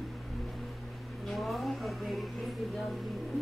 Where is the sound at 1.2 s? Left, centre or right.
Centre.